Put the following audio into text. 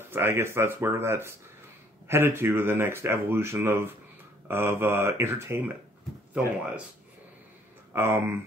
I guess that's where that's headed to, the next evolution of entertainment, film-wise.